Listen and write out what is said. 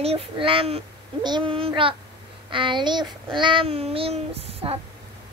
Alif Lam Mim Ra, Alif Lam Mim Sad.